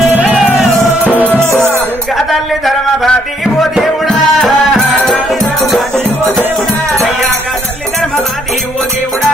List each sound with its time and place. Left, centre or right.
0.2 s music: centre
1.0 s music: left
2.1 s a sound: centre
3.5 s music: centre